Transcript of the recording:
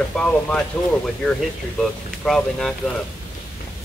To follow my tour with your history books is probably not going to.